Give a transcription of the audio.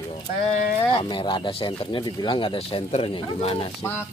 Kamera ada senternya dibilang nggak ada senternya, gimana sih?